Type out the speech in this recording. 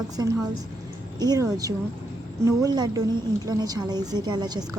And halls. ఈరోజు నువ్వుల లడ్డూని ఇంట్లోనే చాలా ఈజీగా ఎలా చేసుకో.